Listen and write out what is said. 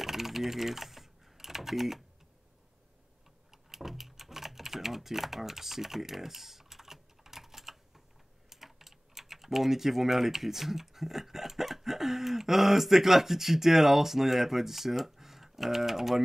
Vérif et 41 CPS. Bon, niquez vos mères les putes. Ah, c'était clair qu'il cheatait alors, sinon il aurait pas dit ça. On va le